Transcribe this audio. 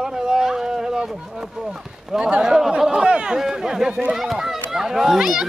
Nydelig.